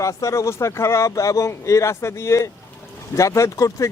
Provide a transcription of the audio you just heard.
রাস্তার অবস্থা খারাপ এবং এই রাস্তা দিয়ে যাতায়াত করতে।